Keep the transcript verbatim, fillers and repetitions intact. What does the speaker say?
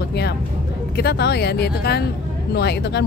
Takutnya kita tahu ya, dia itu kan Nuai itu kan.